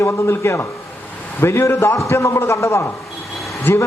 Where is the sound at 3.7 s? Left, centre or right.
Left.